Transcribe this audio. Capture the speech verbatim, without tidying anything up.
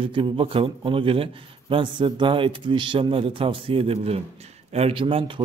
Birlikte bir bakalım. Ona göre ben size daha etkili işlemler de tavsiye edebilirim. Ercüment.